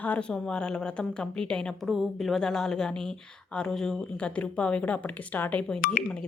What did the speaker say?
16 సోమవారాల వ్రతం కంప్లీట్ అయినప్పుడు బిల్వదళాలు కానీ ఆ రోజు ఇంకా తిరుప్పావై కూడా అప్పటికి స్టార్ట్ అయిపోయింది మనకి.